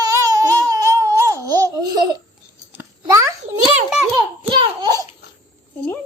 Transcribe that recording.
ദാ, ഇനിയുണ്ട്. ഇനിയുണ്ട്.